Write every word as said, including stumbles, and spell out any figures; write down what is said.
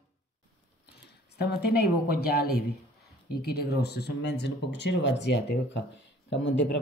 Stamattina io voglio quagliare levi, i chili grossi, sono mezzo un po' c'ero vaziate, perché che.